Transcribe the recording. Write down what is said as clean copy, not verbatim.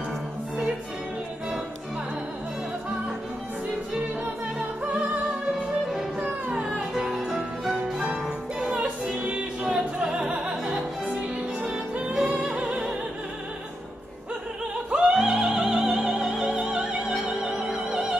Si tu ne m'aimes pas, si tu ne m'aimes pas, je t'aime. Mais si je t'aime, si je t'aime,